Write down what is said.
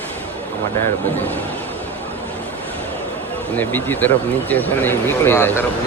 આમાં ડાળ બધી છે અને બીજી તરફ નીચે છે ને એ નીકળી જાય. તરફ.